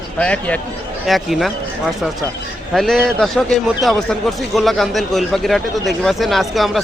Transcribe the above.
হ্যাঁ, একই একই। একই না? আচ্ছা আচ্ছা। তাহলে দর্শক, এই মুহূর্তে অবস্থান করছি গোলাকান্দাইল কোয়েল পাখির হাটে। তো দেখতে পাচ্ছেন আজকে আমরা